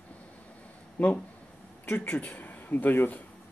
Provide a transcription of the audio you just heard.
Ну, чуть-чуть дает.